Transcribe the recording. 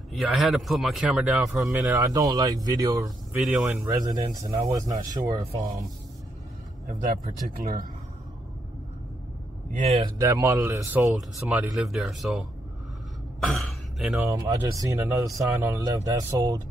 Yeah, I had to put my camera down for a minute. I don't like videoing residents, and I was not sure if that particular, yeah, that model is sold. Somebody lived there, so. And I just seen another sign on the left that sold.